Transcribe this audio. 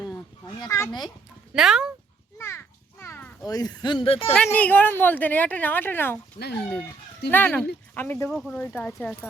আমি একটা নেই। নাও। ওই সুন্দর তো। না নি, গরম বলতে নেই, একটা নাও, একটা নাও। না, না না, আমি দেবো কোনো, ওইটা আছে একা।